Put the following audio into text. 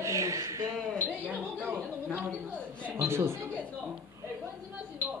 してやると治ります。あ、そうですか。